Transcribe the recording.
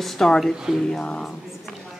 Started the.